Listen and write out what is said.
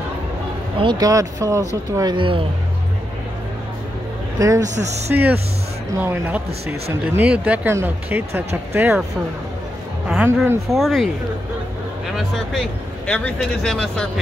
Oh God, fellows, what do I do? There's the CS, no, not the CSM, the Neo Decker no K-Touch up there for 140. MSRP. Everything is MSRP.